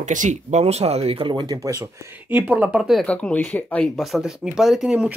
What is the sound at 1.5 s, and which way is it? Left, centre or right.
Speech, right.